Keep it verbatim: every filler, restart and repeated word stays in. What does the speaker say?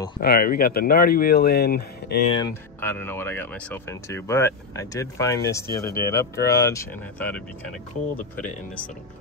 All right, we got the Nardi wheel in, and I don't know what I got myself into, but I did find this the other day at UpGarage, and I thought it'd be kind of cool to put it in this little